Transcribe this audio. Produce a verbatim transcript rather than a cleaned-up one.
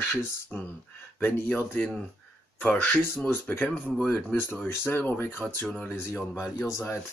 Faschisten. Wenn ihr den Faschismus bekämpfen wollt, müsst ihr euch selber wegrationalisieren, weil ihr seid.